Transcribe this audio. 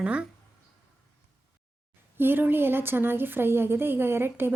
ಈರುಳ್ಳಿ ಎಲ್ಲ ಚೆನ್ನಾಗಿ ಫ್ರೈ ಆಗಿದೆ. ಈಗ 2 ಟೇಬಲ್